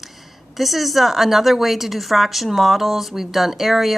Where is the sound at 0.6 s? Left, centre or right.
Centre.